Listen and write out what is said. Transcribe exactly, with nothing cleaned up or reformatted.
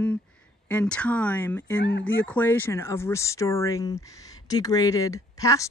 And time in the equation of restoring degraded pasture.